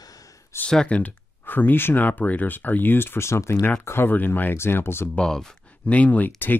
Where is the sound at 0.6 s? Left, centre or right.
Centre.